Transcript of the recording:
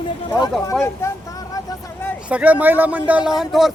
हो का? सगळे महिला मंडळ, लहान थोर.